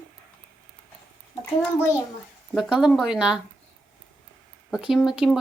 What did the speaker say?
Bakalım boya mı? Bakalım boyuna. Bakayım bakayım.